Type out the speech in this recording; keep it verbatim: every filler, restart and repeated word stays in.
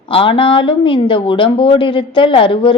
ஆனாலும் இந்த உடம்போடிருத்தல் அருவருப்பாக.